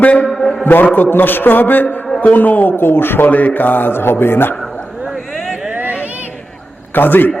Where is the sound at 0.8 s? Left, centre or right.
Left.